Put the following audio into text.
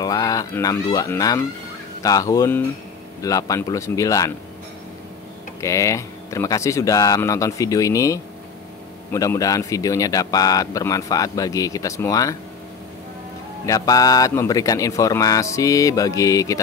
626 tahun 89. Oke, terima kasih sudah menonton video ini. Mudah-mudahan videonya dapat bermanfaat bagi kita semua, dapat memberikan informasi bagi kita.